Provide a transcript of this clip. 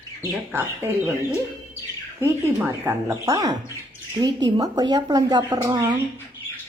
இந்த காக்டெயில் வந்து ட்வீட்டிமா இருக்கான்லப்பா, ட்வீட்டிமா கொய்யாப்பழம் சாப்பிட்றான்.